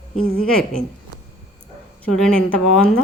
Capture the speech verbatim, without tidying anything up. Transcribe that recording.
ఈజీగా అయిపోయింది. చూడండి ఎంత బాగుందో.